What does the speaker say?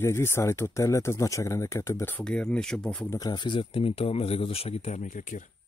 Egy visszaállított terület az nagyságrendekkel többet fog érni, és jobban fognak rá fizetni, mint a mezőgazdasági termékekért.